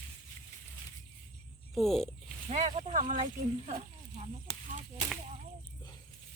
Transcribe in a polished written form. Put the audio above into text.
นี่ แม่เขาทำอะไรกิน